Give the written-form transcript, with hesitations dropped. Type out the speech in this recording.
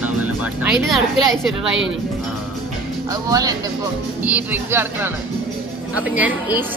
അതിന് നടുക്കിൽ ഐശ്വര്യ റായി അതുപോലെ ഉണ്ട് ഇപ്പൊ ഈ ഡ്രിങ്ക് കിടക്കണാണ്. അപ്പൊ ഞാൻ ഈ